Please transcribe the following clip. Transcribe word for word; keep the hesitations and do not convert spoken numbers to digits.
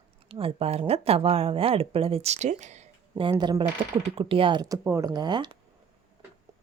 அது பாருங்கள், தவாவை அடுப்பில் வச்சுட்டு நேந்திரம்பழத்தை குட்டி குட்டியாக அறுத்து போடுங்க.